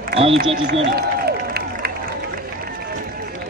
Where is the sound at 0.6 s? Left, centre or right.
Right.